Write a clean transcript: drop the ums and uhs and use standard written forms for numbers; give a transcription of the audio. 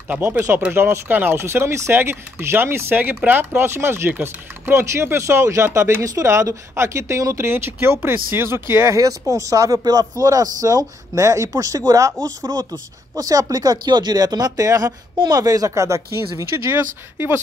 Tá bom, pessoal? Para ajudar o nosso canal. Se você não me segue, já me segue para próximas dicas. Prontinho, pessoal, já tá bem misturado. Aqui tem o nutriente que eu preciso, que é responsável pela floração, né, e por segurar os frutos. Você aplica aqui, ó, direto na terra, uma vez a cada 15, 20 dias, e você